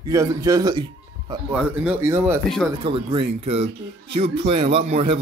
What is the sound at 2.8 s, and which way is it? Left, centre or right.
A man's voice, right.